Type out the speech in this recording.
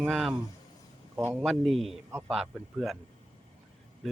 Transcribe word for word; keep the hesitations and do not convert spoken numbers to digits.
งามๆของวันนี้มาฝากเพื่อนๆ